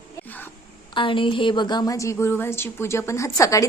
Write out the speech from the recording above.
आणि हे बघा, माझी गुरुवारची पूजा पण आज सकाळी.